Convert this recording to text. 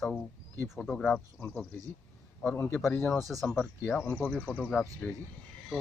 शव की फोटोग्राफ्स उनको भेजी और उनके परिजनों से संपर्क किया, उनको भी फोटोग्राफ्स भेजी। तो।